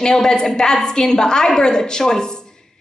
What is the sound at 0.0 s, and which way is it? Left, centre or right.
A woman's voice, centre.